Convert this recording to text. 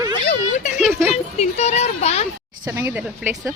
ತಿಂತವ್ರೆ ಅವ್ರು ಬಾ. ಚೆನ್ನಾಗಿದೆ ಅಲ್ಲ ಪ್ಲೇಸು.